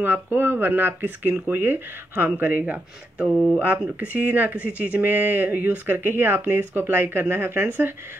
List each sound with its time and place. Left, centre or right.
0.0 s speech: right